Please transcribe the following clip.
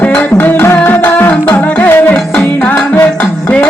சேத்துலதான் பலகை வெட்டி நானு.